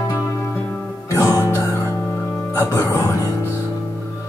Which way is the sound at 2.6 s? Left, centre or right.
Left.